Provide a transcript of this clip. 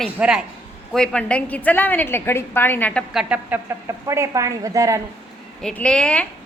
ભરાય. કોઈ પણ ડંકી ચલાવે ને એટલે ઘડીક પાણીના ટપકા ટપ ટપ ટપ ટપ પડે પાણી વધારાનું, એટલે.